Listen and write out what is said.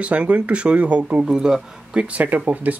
So I'm going to show you how to do the quick setup of this.